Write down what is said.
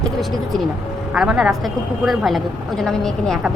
থেকে বেশি কিছু চিনি না। আর আমার না রাস্তায় খুব কুকুরের ভয় লাগে, ওই জন্য আমি মেয়েকে নিয়ে একা।